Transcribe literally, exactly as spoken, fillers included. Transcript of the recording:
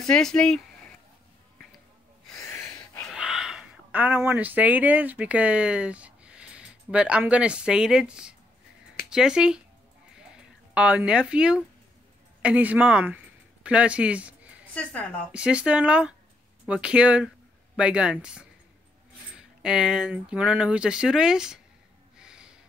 Seriously, I don't want to say this because, but I'm gonna say this. Jesse, our nephew, and his mom, plus his sister-in-law, sister-in-law, were killed by guns. And you wanna know who the shooter is?